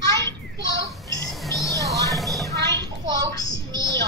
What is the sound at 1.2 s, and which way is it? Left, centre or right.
Music, centre.